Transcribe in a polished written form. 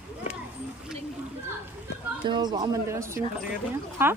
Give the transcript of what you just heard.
To bang·a manderang swim ka·tokenga. Ha?